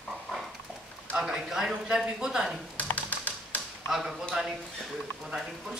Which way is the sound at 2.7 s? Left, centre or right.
Left.